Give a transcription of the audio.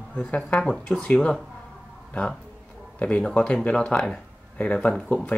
Hơi khác khác một chút xíu thôi. Đó. Tại vì nó có thêm cái loa thoại này. Đây là phần cụm.